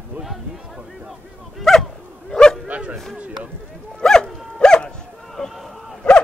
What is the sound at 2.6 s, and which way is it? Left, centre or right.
Speech, right.